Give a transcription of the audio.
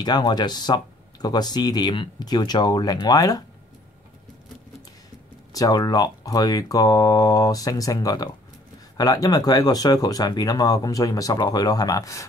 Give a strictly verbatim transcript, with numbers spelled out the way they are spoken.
而家我就 sub 嗰個 C 點叫做零 y 啦，就落去個星星嗰度，係啦，因為佢喺個 circle 上邊啊嘛，咁所以咪 sub 落去咯，係嘛？